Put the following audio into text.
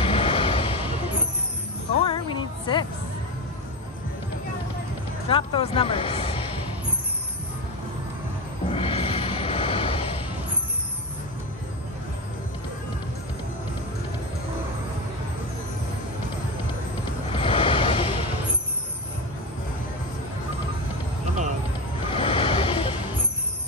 4, we need 6. Drop those numbers. Come on.